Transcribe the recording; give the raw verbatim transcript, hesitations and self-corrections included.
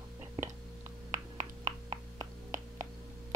Pálpebra.